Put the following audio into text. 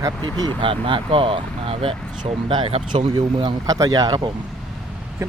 ครับพี่ๆผ่านมาก็มาแวะชมได้ครับ ชมวิวเมืองพัทยาครับผม ขึ้น